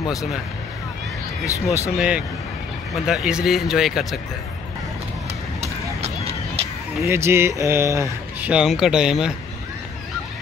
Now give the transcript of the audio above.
मौसम है, इस मौसम में बंदा इजीली इंजॉय कर सकता है। ये जी शाम का टाइम है।